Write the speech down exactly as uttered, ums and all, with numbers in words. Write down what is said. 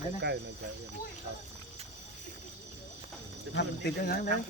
ใกล้ๆนั่นจะเอ็ม ครับติดอย่างนั้นนะ